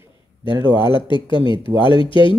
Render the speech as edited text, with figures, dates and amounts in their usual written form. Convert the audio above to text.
දැනට ඔයාලත් එක්ක මේ තුවාල වෙච්ච අය.